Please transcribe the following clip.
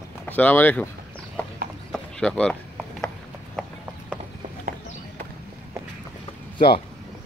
السلام عليكم. شو أخبارك؟ Sağ.